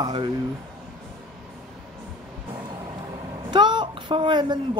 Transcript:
Dark Fireman.